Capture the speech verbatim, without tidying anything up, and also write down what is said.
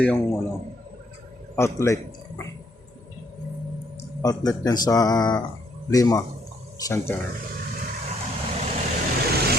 Yung ano, outlet. Outlet yan sa Lima Center.